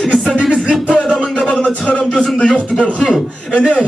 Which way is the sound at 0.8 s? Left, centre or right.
Centre.